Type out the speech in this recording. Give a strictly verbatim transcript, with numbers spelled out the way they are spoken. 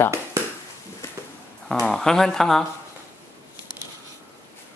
哦，哼哼，躺好。